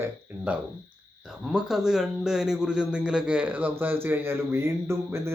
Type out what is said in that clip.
ഉണ്ടാവും. നമുക്കത് കണ്ട് അതിനെക്കുറിച്ച് എന്തെങ്കിലുമൊക്കെ സംസാരിച്ച് കഴിഞ്ഞാൽ വീണ്ടും എന്തെങ്കിലും.